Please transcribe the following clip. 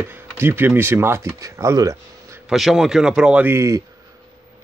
Tipi e Misimatic. Allora, facciamo anche una prova di.